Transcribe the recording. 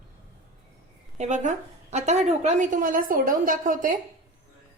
हे बघा, आता हा ढोकळा मी तुम्हाला सोडवून दाखवते.